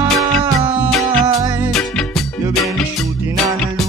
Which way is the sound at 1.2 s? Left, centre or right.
Centre.